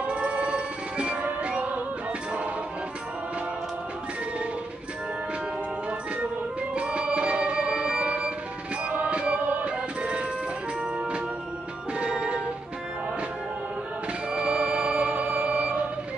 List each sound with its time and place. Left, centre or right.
0.0 s music: right
6.7 s music: right
12.0 s music: centre
14.3 s music: centre